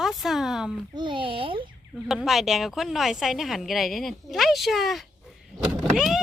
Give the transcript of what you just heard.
Awesome. เหมือน รถป้ายแดงกับคนหน่อยใส่ในหันกันไดเนี่ยไลชา.